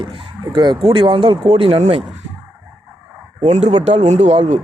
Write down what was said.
கூடி வாழ்ந்தால் கோடி நன்மை, ஒன்றுபட்டால் உண்டு வாழ்வு.